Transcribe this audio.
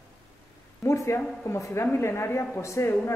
Murcia, como ciudad milenaria, posee una